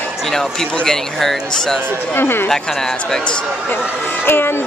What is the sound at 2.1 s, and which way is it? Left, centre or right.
Speech, left.